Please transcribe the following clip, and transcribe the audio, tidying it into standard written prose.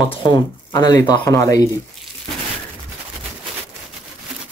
مطحون، أنا اللي طاحنة على ايدي.